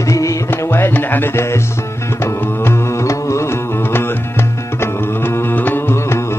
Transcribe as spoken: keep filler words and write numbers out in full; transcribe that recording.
دي نوال نعمداس.